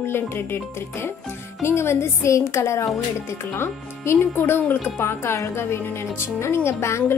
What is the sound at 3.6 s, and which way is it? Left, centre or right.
Speech, left.